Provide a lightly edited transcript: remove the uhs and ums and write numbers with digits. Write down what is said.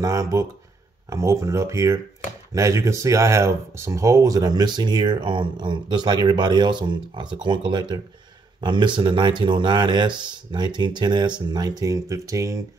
Book. I'm opening it up here. And as you can see, I have some holes that are missing here on just like everybody else as a coin collector. I'm missing the 1909S, 1910S, and 1915.